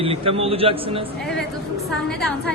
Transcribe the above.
Birlikte mi olacaksınız? Evet, Ufuk sahnede Antalya.